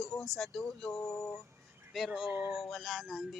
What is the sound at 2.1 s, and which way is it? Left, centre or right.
Music, centre.